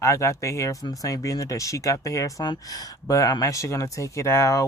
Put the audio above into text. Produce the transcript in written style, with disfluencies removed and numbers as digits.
I got the hair from the same vendor that she got the hair from, but I'm actually going to take it out.